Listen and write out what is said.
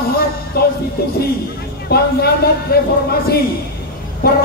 Konstitusi, pengkhianat reformasi.